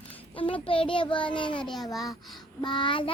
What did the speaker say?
നമ്മൾ പേടിയാ പോകുന്നതെന്നറിയാവാ? ബാല.